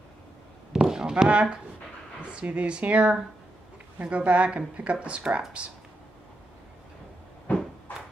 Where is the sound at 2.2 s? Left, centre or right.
Right.